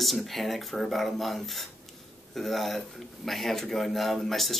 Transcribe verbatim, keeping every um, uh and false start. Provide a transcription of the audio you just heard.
In a panic for about a month that my hands were going numb, and my sister.